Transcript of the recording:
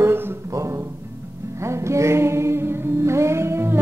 Us apart again.